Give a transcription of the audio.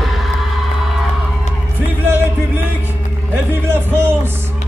Vive la République et vive la France.